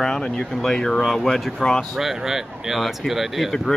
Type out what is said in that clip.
Ground, and you can lay your wedge across. Right, right. Yeah, that's a good idea. Keep the grip.